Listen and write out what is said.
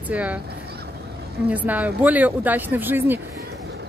не знаю, более удачны в жизни.